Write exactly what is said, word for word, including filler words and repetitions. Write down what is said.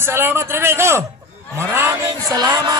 Salamat, Ready, go! Maraming salamat.